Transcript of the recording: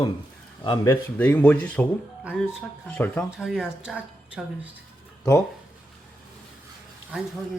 아, 맵습니다. 이게 뭐지? 소금? 아니, 설탕. 설탕? 저기야, 짜 저기. 더? 아니, 저기.